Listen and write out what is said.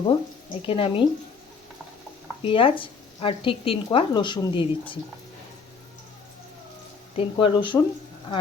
এখানে আমি পেঁয়াজ আর ঠিক 3 কোয়া রসুন দিয়ে দিচ্ছি। 3 কোয়া রসুন।